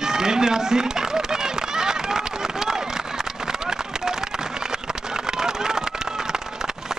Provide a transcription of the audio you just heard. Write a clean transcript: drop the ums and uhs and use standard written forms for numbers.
Spændende at se.